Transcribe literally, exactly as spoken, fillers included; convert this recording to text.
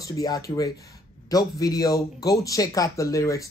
To be accurate. Dope video. Go check out the lyrics.